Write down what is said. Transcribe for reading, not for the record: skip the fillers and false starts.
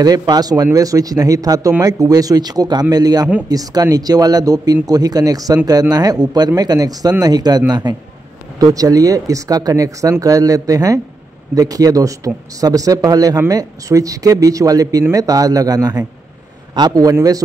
मेरे पास one way switch नहीं था तो मैं two way switch को काम में लिया हूँ। इसका नीचे वाला दो पिन को ही कनेक्शन करना है, ऊपर में कनेक्शन नहीं करना है। तो चलिए इसका कनेक्शन कर लेते हैं। देखिए दोस्तों, सबसे पहले हमें स्विच के बीच वाले पिन में तार लगाना है। आप वन वे।